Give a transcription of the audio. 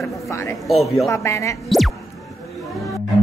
Fare. Ovvio. Va bene.